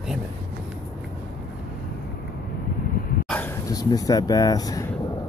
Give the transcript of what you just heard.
Damn it. Just missed that bass.